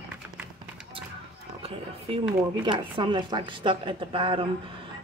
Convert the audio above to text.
Okay, a few more. We got some that's like stuck at the bottom.